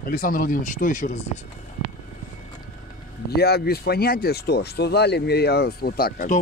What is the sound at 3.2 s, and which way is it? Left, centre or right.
Speech, left.